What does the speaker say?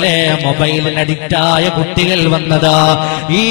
മൊബൈലിന് അഡിക്റ്റായ കുട്ടികൾ വന്നത്. ഈ